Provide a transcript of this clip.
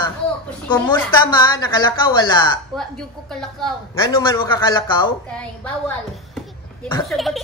Oh, kusinita. Kumusta man? Nakalakaw wala? Wa jud ko kalakaw. Ngano man wa ka kalakaw? Kay bawal. Di mo sagot.